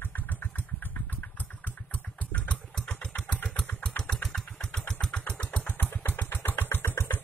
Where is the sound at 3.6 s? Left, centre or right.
Centre; by 7.2 s left.